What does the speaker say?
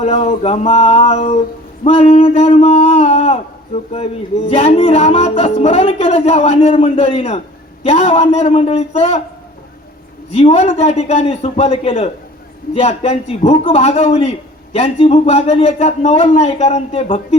गमाव मरण धर्मा चुकविले. ज्यांनी रामाचं स्मरण केलं ज्या वानेर मंडळीनं, त्या वानेर मंडळीचं जीवन त्या ठिकाणी सुफल केलं. ज्या त्यांची भूक भागवली, त्यांची भूक भागवली याच्यात नवल नाही, कारण ते भक्ती.